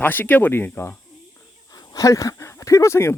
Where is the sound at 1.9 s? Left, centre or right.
Left.